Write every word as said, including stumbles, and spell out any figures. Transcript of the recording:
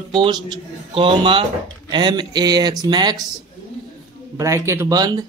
Post comma M A X max bracket बंद।